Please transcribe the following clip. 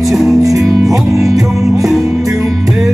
亲像风中一张。